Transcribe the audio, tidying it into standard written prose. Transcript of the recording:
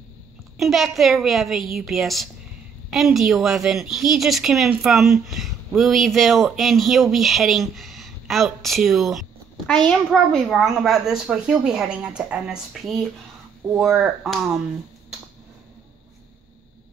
And back there we have a UPS MD-11. He just came in from Louisville, and he'll be heading out to, I am probably wrong about this, but he'll be heading out to MSP or